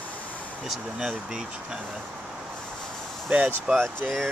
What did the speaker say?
This is another beach, kind of a bad spot there.